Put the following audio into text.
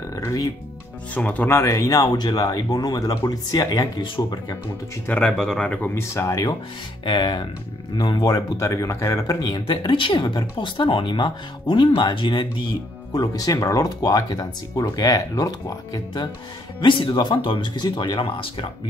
Insomma, tornare in auge il buon nome della polizia e anche il suo, perché appunto ci terrebbe a tornare commissario, non vuole buttare via una carriera per niente, riceve per posta anonima un'immagine di quello che sembra Lord Quackett, anzi quello che è Lord Quackett, vestito da Fantomius che si toglie la maschera.